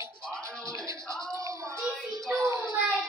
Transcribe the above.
Finally. Oh my God.